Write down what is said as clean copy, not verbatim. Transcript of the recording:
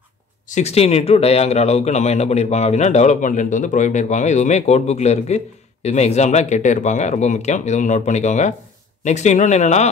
16 into டயாங்கிற அளவுக்கு நம்ம என்ன பண்ணியிருப்பாங்க அப்படின்னா டெவலப்மெண்ட் லென்த் வந்து ப்ரொவைட் பண்ணியிருப்பாங்க. இதுவுமே கோட் புக்கில் இருக்குது, இதுவுமே எக்ஸாம்லாம் கேட்டே இருப்பாங்க, ரொம்ப முக்கியம், இதுவும் நோட் பண்ணிக்கோங்க. நெக்ஸ்ட் இன்னொன்று என்னென்னா,